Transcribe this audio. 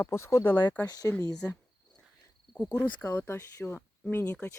Посходила, яка ще лізе. Кукурузка ота, що міні-качан.